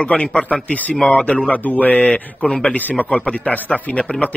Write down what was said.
Gol importantissimo dell'1-2 con un bellissimo colpo di testa a fine primo tempo.